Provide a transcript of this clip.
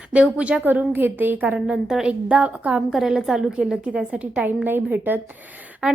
देवपूजा करून घेते, कारण नंतर एकदा काम करायला चालू केलं की त्यासाठी टाईम नाही भेटत. आणि